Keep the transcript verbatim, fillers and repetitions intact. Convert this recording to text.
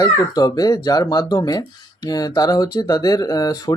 করতে হবে, যার মাধ্যমে তারা হচ্ছে তাদের শরীর।